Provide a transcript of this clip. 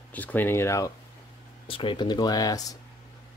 Just cleaning it out, scraping the glass.